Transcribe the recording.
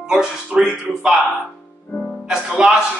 verses 3 through 5. That's Colossians.